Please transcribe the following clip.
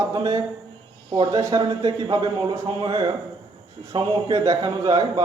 মাধ্যমে পর্যায় সারণীতে কিভাবে মৌলসমূহকে দেখানো যায়।